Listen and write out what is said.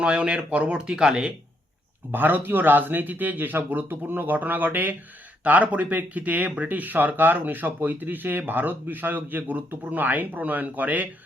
প্রণয়নের পরবর্তীকালে ভারতীয় রাজনীতিতে যেসব গুরুত্বপূর্ণ ঘটনা ঘটে, তার পরিপ্রেক্ষিতে ব্রিটিশ সরকার 1935-এ ভারত বিষয়ক যে গুরুত্বপূর্ণ আইন প্রণয়ন করে,